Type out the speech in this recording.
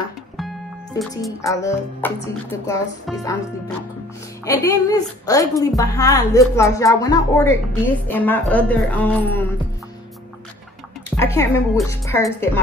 Fenty, I love Fenty lip gloss. It's honestly don't come. And then this ugly behind lip gloss, y'all. When I ordered this and my other, I can't remember which purse that my